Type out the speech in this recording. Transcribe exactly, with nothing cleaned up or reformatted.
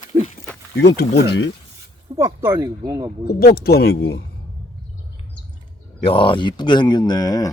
이건 또 뭐지? 호박도 아니고 뭔가 뭐. 호박도 아니고. 야, 이쁘게 생겼네.